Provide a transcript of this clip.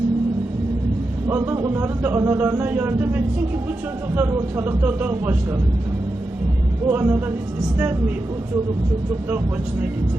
Allah onların da analarına yardım etsin ki bu çocuklar ortalıkta dağ başlarında. O analar hiç ister mi o çoluk çocuk dağ başına gitsin?